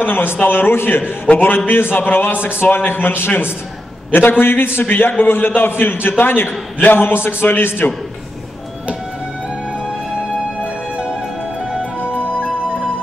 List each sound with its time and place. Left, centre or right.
0.0 s a man's voice: left
1.2 s a man's voice: left
1.7 s a man's voice: left